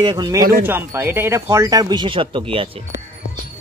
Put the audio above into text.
দেখুন মেরু চম্পা, এটা ফলটার বিশেষত্ব কি আছে?